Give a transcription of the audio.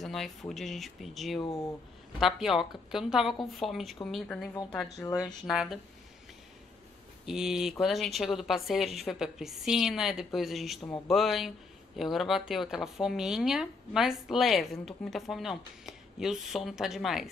No iFood a gente pediu tapioca, porque eu não tava com fome de comida, nem vontade de lanche, nada. E quando a gente chegou do passeio, a gente foi pra piscina, e depois a gente tomou banho. E agora bateu aquela fominha, mas leve, não tô com muita fome não. E o sono tá demais.